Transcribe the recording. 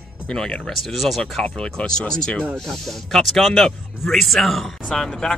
We don't want to get arrested. There's also a cop really close to us too. No, the cop's gone. Cop's gone though. Race on! Sign in the back.